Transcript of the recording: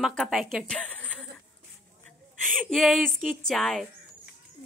नमक का पैकेट। ये है इसकी चाय।